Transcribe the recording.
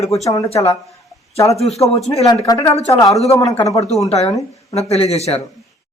ఇక్కడికి వచ్చామంటే చాలా చాలా చూసుకోవచ్చు. ఇలాంటి కట్టడాలు చాలా అరుదుగా మనం కనపడుతూ ఉంటాయని మనకు తెలియజేశారు.